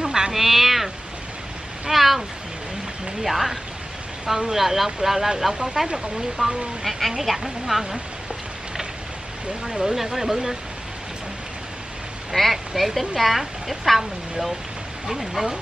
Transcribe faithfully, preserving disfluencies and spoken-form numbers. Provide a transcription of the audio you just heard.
Không bằng. Nè. Thấy không? Nhìn cái vỏ. Còn là lột là là lột con tép là còn như con ăn, ăn cái gạch nó cũng ngon nữa. Vậy con này bự nè, con này bự nè. Nè, chị tính ra tiếp sau mình luộc với mình nướng.